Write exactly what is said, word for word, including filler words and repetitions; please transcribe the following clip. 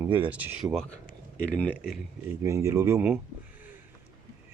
Gerçi şu bak. Elimle elim, elim engel oluyor mu?